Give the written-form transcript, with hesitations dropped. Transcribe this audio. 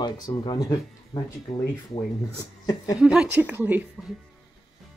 Like some kind of magic leaf wings. Magic leaf wings.